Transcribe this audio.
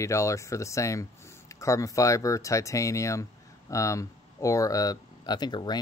For the same carbon fiber, titanium, or I think a